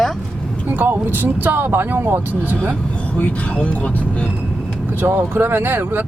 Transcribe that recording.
그러니까 우리 진짜 많이 온 것 같은데 지금? 거의 다 온 것 같은데. 그죠? 그러면은 우리가.